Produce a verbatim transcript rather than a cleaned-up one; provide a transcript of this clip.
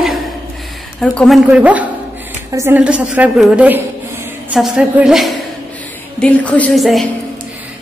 আৰু কমেণ্ট কৰিব আৰু চেনেলটো ছাবস্ক্ৰাইব কৰিব দেই। ছাবস্ক্ৰাইব কৰিলে দিল খুচ হৈ যায়।